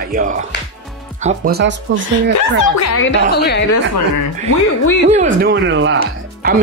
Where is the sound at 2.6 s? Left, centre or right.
Left.